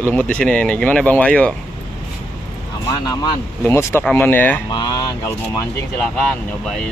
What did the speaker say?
Lumut di sini ini. Gimana Bang Wahyu? Aman, aman. Lumut stok aman ya? Aman. Kalau mau mancing silakan nyobain.